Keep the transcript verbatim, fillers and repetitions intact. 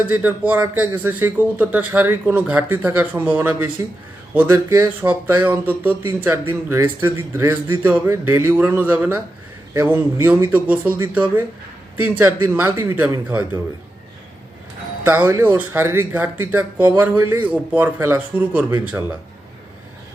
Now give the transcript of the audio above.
যেটার পর আটকা গেছে সেই কবুতরটার শারীরিক কোনো ঘাটতি থাকার সম্ভাবনা বেশি। ওদেরকে সপ্তাহে অন্তত তিন চার দিন রেস্টে রেস্ট দিতে হবে, ডেলি উড়ানো যাবে না এবং নিয়মিত গোসল দিতে হবে, তিন চার দিন মাল্টিভিটামিন খাওয়াইতে হবে। তাহলে ওর শারীরিক ঘাটতিটা কভার হইলেই ও পর ফেলা শুরু করবে ইনশাল্লাহ।